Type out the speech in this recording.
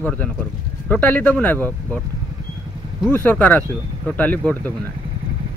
ବର୍ଜନ କରିବୁ, ଟୋଟାଲି ଦେବୁ ନାହିଁ ଭୋଟ। କୋଉ ସରକାର ଆସୁ, ଟୋଟାଲି ଭୋଟ ଦେବୁ ନାହିଁ।